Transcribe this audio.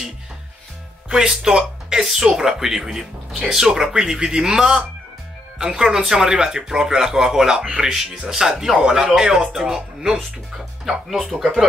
Questo è sopra quei liquidi. Sì. È sopra quei liquidi, ma ancora non siamo arrivati proprio alla Coca-Cola precisa. Sa di cola, è ottimo, non stucca. No, non stucca, però.